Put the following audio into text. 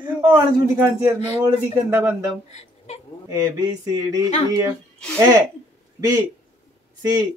ഓളെ ചൂണ്ടിക്കാണിച്ചു തരുന്നു. ഓള് എന്താ ബന്ധം? A B C D E F A B C.